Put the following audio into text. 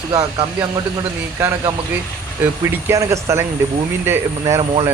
കമ്പി അങ്ങോട്ടും ഇങ്ങോട്ടും നീക്കാനൊക്കെ നമുക്ക് പിടിക്കാനൊക്കെ സ്ഥലമുണ്ട്. ഭൂമിന്റെ നേരെ മുകളിൽ.